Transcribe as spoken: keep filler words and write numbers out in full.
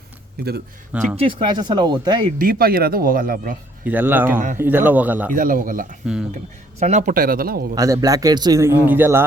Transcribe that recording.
ಇದ್ರದ್ದು ಚಿಕ್ಕ ಚಿಕ್ಕ ಸ್ಕ್ರಾಚಸ್ ಎಲ್ಲ ಹೋಗುತ್ತೆ. ಈ ಡೀಪ್ ಆಗಿರೋದು ಹೋಗಲ್ಲ ಬ್ರೋ. ಇದೆಲ್ಲ ಇದೆಲ್ಲ ಹೋಗಲ್ಲ. ಇದೆಲ್ಲ ಹೋಗಲ್ಲ. ಓಕೆನಾ? ಸಣ್ಣ ಪುಟ್ಟ ಇರೋದೆಲ್ಲ ಹೋಗುತ್ತೆ. ಅದೇ ಬ್ಲ್ಯಾಕ್ ಹೆಡ್ಸ್ ಹಿಂಗಿದೆಯಲ್ಲ.